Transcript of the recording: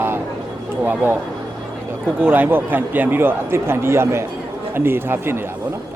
ဟိုပါပေါ့ကိုကိုယ်တိုင်ပေါ့ပြန်ပြီးတော့အသစ်ဖန်တီးရမယ့်အနေအထားဖြစ်နေတာပေါ့နော်။